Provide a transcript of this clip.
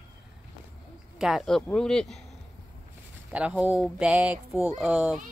Got uprooted. Got a whole bag full of